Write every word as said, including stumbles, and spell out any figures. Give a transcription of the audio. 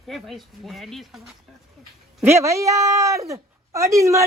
એ ભાઈ, ladies. Way ભાઈ યાર, અડીન.